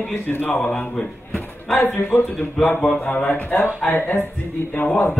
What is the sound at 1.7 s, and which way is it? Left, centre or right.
Speech, left.